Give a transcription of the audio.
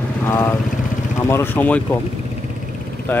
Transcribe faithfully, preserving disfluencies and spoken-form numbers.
আর আমারও সময় কম, তাই।